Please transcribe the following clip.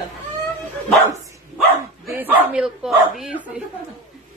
Busy si Milko. Busy.